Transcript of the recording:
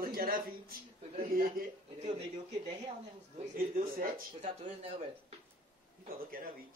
Que era 20. Foi pra mim, tá? Ele deu o quê? 10 reais, né? Os dois. Ele deu 7. Foi 14, né, Roberto? Falou que era 20.